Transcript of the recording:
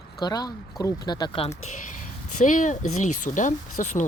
Кора крупна така. Це з лісу, да? Сосновий.